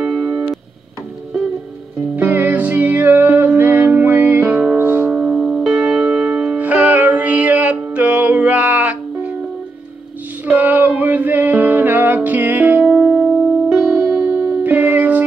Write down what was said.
Busier than waves. Hurry up the rock, slower than a king.